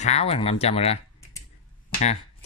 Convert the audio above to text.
Tháo cái thằng 500 ra ha.